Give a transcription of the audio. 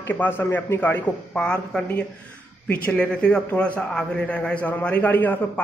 के पास हमें अपनी गाड़ी को पार्क करनी है। पीछे ले रहे थे, अब थोड़ा सा आगे लेना है गाइस। और हमारी गाड़ी यहाँ पे।